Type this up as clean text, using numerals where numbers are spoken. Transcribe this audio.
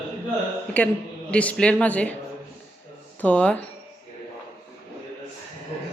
এখান ডিসপ্লের মাঝে থোয়া।